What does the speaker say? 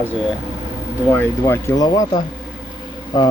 2,2 кВт.